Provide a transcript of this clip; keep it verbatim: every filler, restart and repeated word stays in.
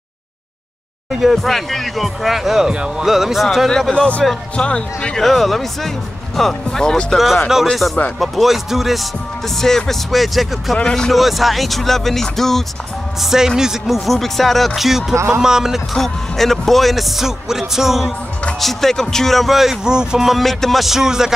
Crack, here you go, crack. Yo, look, let me see. Turn it up a little bit. Yo, let me see. Uh, I'ma step back. I'ma step back. My boys do this. This here wristwear, Jacob Company noise. How ain't you loving these dudes? The same music, move Rubik's out of a cube. Put my mom in the coupe and the boy in the suit with a tube. She think I'm cute, I'm very rude. From my mink to my shoes, like I.